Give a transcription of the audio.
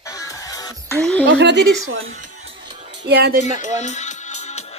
Oh, can I do this one? Yeah, and then that one.